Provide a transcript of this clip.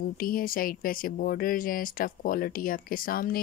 बूटी है, साइड पे ऐसे बॉर्डर्स हैं, स्टफ क्वालिटी आपके सामने।